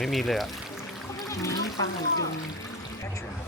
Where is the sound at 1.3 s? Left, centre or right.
Left.